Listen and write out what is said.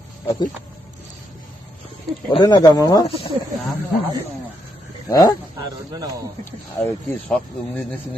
আছে ওঠে না কা মামা? হ্যাঁ, আর কি শক্ত নিচে।